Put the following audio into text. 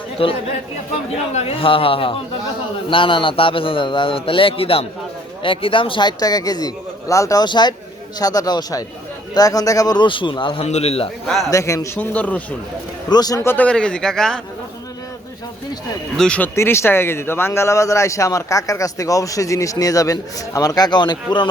তো হ্যাঁ হ্যাঁ হ্যাঁ, না না না, তা পেছনে তাহলে একই দাম, একই দাম 60 টাকা কেজি। লালটাও 60, সাদাটাও 60। তো এখন দেখাবো রসুন। আলহামদুলিল্লাহ, দেখেন সুন্দর রসুন। রসুন কত করে কেজি কাকা? 230 টাকা কেজি। তো বাঙ্গালা বাজার আইসা আমার কাকার কাছ থেকে অবশ্যই জিনিস নিয়ে যাবেন। আমার কাকা অনেক পুরানো।